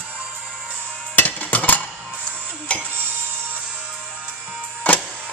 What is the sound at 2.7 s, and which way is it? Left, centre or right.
Music, left.